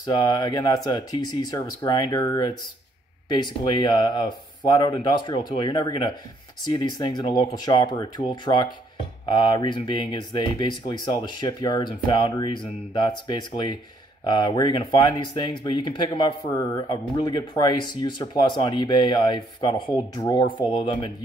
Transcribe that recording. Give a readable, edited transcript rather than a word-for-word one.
Again, that's a TC surface grinder. It's basically a flat out industrial tool. You're never gonna see these things in a local shop or a tool truck. Reason being is they basically sell to shipyards and foundries, and that's basically where you're gonna find these things. But you can pick them up for a really good price, used surplus on eBay. I've got a whole drawer full of them and